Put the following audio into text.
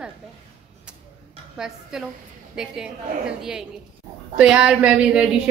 बस चलो देखते हैं, जल्दी आएंगे। तो यार मैं भी रेडी।